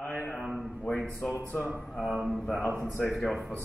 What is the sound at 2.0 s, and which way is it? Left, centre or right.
Speech, centre.